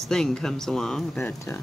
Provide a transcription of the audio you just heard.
thing comes along, but